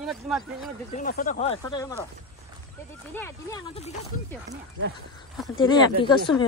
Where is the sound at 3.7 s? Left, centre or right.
Left.